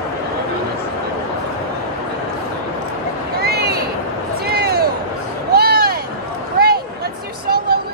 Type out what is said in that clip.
3, 2, 1. Great. Let's do solo.